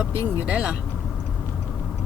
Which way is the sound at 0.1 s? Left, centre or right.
Left.